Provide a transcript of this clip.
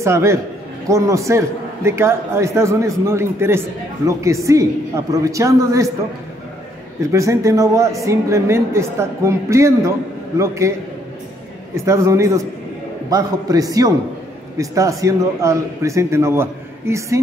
Saber, conocer de que a Estados Unidos no le interesa. Lo que sí, aprovechando de esto, el presidente Noboa simplemente está cumpliendo lo que Estados Unidos, bajo presión, está haciendo al presidente Noboa. Y sin